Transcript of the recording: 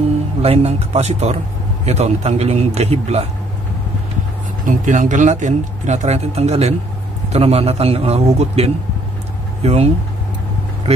Line ng capacitor, ito, natanggal yung gahibla. At nung tinanggal natin, tinatry natin tanggalin, ito naman nahugot din yung.